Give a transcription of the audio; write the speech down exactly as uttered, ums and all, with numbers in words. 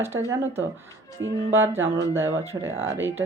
গাছটা জানো তো তিনবার জামরুল দেয় বছরে, আর এইটা।